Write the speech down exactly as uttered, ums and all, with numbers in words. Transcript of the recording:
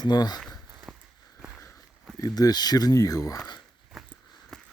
На іде з Чернігова.